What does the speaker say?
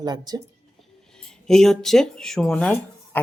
লাগছে। এই হচ্ছে সুমনার।